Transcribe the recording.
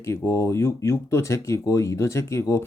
제끼고 6, 6도 제끼고 2도 제끼고.